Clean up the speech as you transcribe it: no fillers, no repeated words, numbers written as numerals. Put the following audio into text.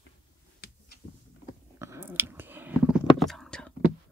여기 구급상자.